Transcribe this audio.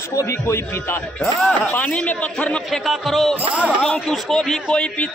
उसको भी कोई पीता है। पानी में पत्थर न फेंका करो क्योंकि उसको भी कोई पीता।